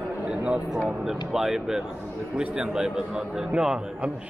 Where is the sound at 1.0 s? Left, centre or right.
Centre.